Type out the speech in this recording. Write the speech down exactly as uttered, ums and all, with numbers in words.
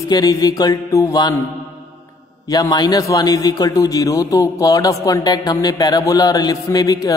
Square is equal to one या minus one is equal to zero. तो chord of contact हमने parabola और ellipse में भी।